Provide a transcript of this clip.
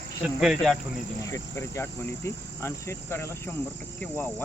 शेतकऱ्याची आठवण येते म्हणा. शेतकऱ्याची आठवण येते आणि शेतकऱ्याला 100% वाव.